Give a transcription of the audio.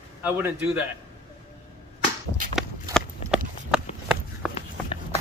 I wouldn't do that.